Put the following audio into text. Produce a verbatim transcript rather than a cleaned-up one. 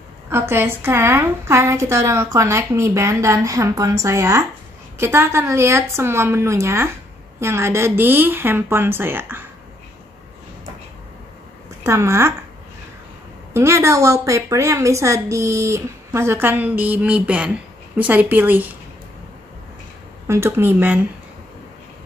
Oke, sekarang karena kita udah nge-connect Mi Band dan handphone saya, kita akan lihat semua menunya yang ada di handphone saya. Pertama, ini ada wallpaper yang bisa dimasukkan di Mi Band, bisa dipilih untuk Mi Band.